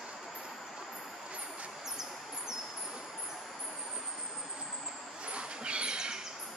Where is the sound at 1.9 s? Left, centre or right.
Centre.